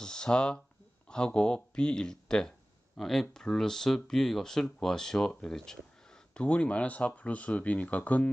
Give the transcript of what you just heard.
4하고 b일 때 a 플러스 b의 값을 구하시오. 이렇게 됐죠. 두 근이 마이너스 4 플러스 b니까 근.